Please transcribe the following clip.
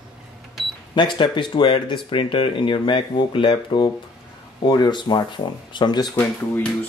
Next step is to add this printer in your MacBook, laptop or your smartphone. So I'm just going to use